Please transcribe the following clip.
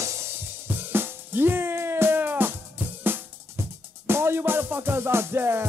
Yeah! All you motherfuckers out there.